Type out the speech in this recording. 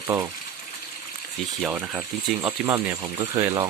สีเขียวนะครับ จริงๆ Optimum เนี่ยผมก็เคยลอง